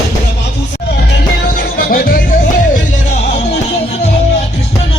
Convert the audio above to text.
మరి దయచేసి.